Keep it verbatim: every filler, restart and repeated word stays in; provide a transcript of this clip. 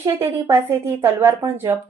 તેની પાસેથી તલવાર પણ જપ્ત.